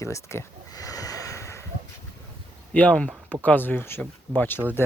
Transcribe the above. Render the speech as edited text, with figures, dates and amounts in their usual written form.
Листки. Я вам показую, щоб бачили, де.